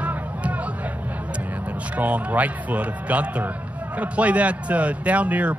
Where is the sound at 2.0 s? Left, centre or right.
Centre.